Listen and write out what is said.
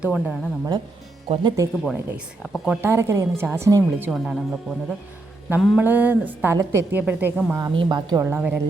അതുകൊണ്ടാണ് നമ്മൾ കൊല്ലത്തേക്ക് പോണത് ഗൈസ്. അപ്പോൾ കൊട്ടാരക്കരയിൽ നിന്ന് ചാച്ചനെയും വിളിച്ചുകൊണ്ടാണ് നമ്മൾ പോകുന്നത്. നമ്മൾ സ്ഥലത്തെത്തിയപ്പോഴത്തേക്കും മാമിയും ബാക്കിയുള്ളവരെല്ലാം.